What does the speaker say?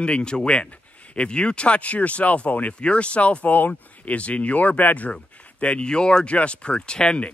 To win. If you touch your cell phone, if your cell phone is in your bedroom, then you're just pretending.